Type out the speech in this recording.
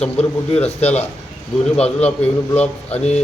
100 फुटी रस्त्याला दोन्ही बाजूला पेव्हिंग ब्लॉक आणि.